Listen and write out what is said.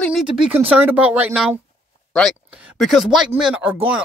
Need to be concerned about right now, right? Because white men are going